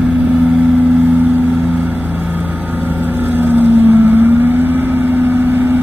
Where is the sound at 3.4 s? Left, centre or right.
Right.